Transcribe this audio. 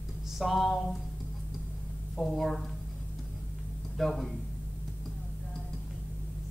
Solve for W. Oh God, I hate these.